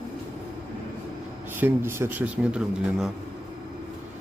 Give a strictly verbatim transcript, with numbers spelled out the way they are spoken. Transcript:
семьдесят шесть метров длина.